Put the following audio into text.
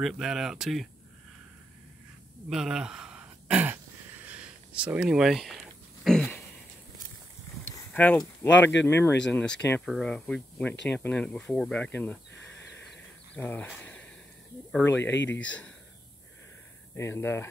Rip that out too. But so anyway, had a lot of good memories in this camper. We went camping in it before back in the early 80s, and